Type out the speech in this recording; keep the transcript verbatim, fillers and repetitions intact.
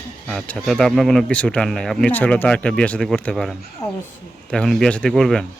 আচ্ছা, তাহলে তো আপনার কোনো পিছু টান নাই, আপনি ইচ্ছা হলে তো একটা বিয়ে সাথে করতে পারেন। অবশ্যই। তো এখন বিয়ে সাথে করবেন?